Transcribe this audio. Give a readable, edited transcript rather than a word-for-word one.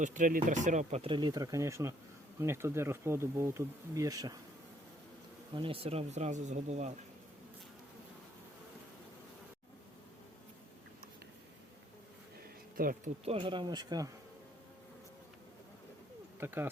3 літра сиропа, 3 літра, звісно, у них туди розплоду було тут більше. Вони сироп зразу згодували. Так, тут теж рамочка така.